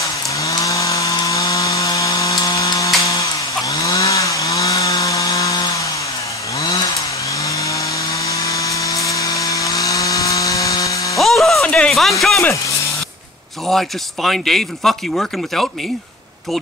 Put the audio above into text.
Hold on, Dave, I'm coming! So I just find Dave and Fucky working without me. Told